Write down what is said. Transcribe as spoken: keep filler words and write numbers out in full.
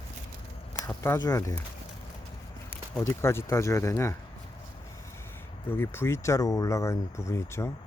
다 따줘야 돼요. 어디까지 따줘야 되냐? 여기 V자로 올라간 부분 있죠?